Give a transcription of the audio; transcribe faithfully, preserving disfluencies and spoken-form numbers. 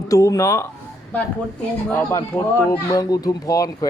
ตูมเนาะ บ้านโพนตูม อ๋อบ้านโพนตูมเมืองอุทุมพรแขว